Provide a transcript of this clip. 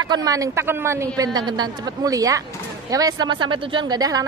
Takon maning, takon maning, bentang-bentang cepet mulia. Ya wes, selamat sampai tujuan, gak ada halangan.